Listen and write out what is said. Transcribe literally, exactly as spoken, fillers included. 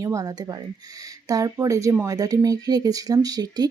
বানাতে পারেন। তারপরে যে ময়দাটি মেখে রেখেছিলাম সেটি।